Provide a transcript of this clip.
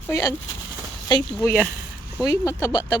Uy, ay buya. Uy, mataba-taba.